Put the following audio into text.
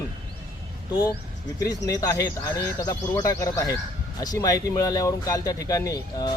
तो विक्रीस नेत आहेत आणि त्याचा पुरवठा करत आहेत, अशी माहिती मिळाल्यावरून काल त्या ठिकाणी.